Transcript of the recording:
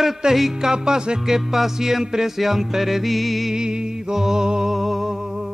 Y capaces que pa' siempre se han perdido.